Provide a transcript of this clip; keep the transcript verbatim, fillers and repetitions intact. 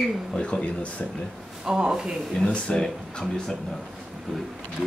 What you call inner sac there. Oh, okay. Inner sac, come this side now. You got to do.